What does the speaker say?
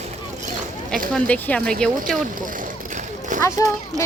এখন দেখি আমরা গিয়ে উঠে উঠবো। আসো।